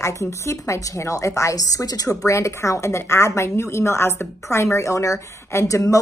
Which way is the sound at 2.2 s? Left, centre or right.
Left.